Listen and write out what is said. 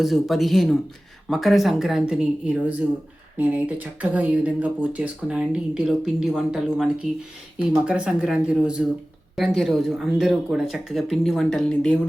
రోజు 15 మకర సంక్రాంతిని ఈరోజు నేనైతే చక్కగా ఈ విధంగా పూజ చేసుకున్నానండి. ఇంటిలో పిండి వంటలు మనకి ఈ మకర సంక్రాంతి రోజు అందరూ కూడా చక్కగా పిండి వంటల్ని దేవుడి.